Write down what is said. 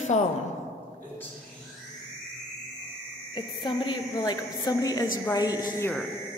Phone. It's somebody, like, somebody is right here.